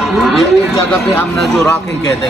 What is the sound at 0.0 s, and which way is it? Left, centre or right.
Speech, centre.